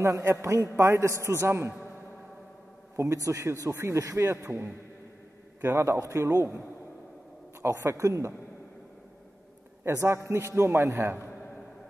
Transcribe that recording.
Er bringt beides zusammen, womit so viele schwer tun, gerade auch Theologen, auch Verkünder. Er sagt nicht nur mein Herr.